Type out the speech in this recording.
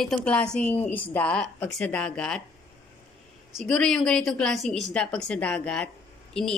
Itong klaseng isda pag sa dagat. Siguro yung ganitong klaseng isda pag sa dagat,